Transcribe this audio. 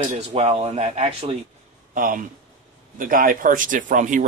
As well, and that actually the guy I purchased it from, he